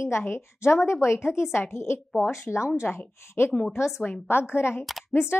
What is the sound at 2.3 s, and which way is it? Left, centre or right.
Speech, left.